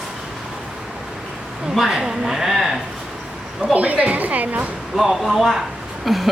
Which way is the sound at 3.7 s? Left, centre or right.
Right.